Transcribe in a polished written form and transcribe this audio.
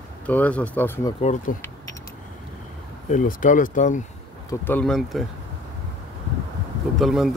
Todo eso está haciendo corto. Y los cables están totalmente